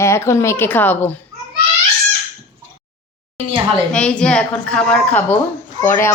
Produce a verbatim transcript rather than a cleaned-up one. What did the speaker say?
এখন মেয়েকে খাওয়াবো। এই যে এখন খাবার খাবো, পরে।